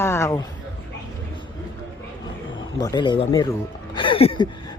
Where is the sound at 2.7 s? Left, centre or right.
Centre.